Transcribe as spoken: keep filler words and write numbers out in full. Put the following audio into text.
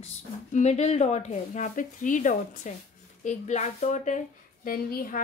Middle dot है, यहाँ पे थ्री डॉट्स हैं, एक ब्लैक डॉट है, then we have.